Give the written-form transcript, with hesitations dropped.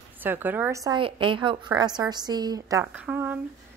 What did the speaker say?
So go to our site, ahopeforsrc.com.